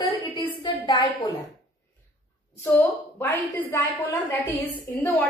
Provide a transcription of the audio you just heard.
It is the dipolar. So why it is dipolar? That is, in the water.